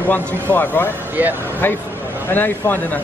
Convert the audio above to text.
125, right? Yeah. And how you finding that?